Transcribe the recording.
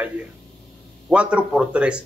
Ayer. 4x3.